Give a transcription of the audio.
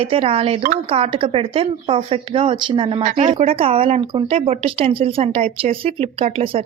అయితే రాలేదు, కాటుక పెడితే పర్ఫెక్ట్ గా వచ్చింది అన్నమాట. మీరు కూడా కావాలనుకుంటే బొట్టు స్టెన్సిల్స్ అని టైప్ చేసి ఫ్లిప్కార్ట్ లో సెర్చ్.